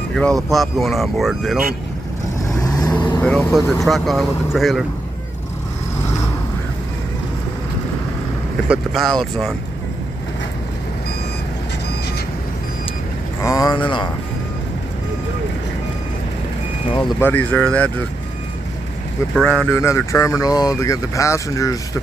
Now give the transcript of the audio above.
Look at all the pop going on board. They don't put the truck on with the trailer. They put the pallets on. On and off. And all the buddies there that just whip around to another terminal to get the passengers to